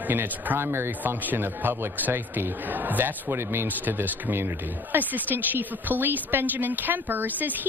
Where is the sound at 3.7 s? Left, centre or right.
Right.